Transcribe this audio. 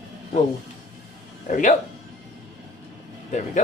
Whoa. There we go. There we go.